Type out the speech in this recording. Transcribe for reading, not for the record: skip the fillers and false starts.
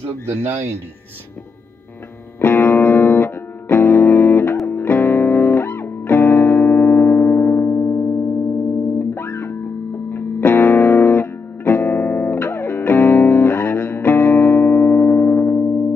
Of the 90s.